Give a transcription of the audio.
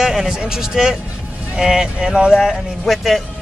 And is interested and all that. I mean, with it.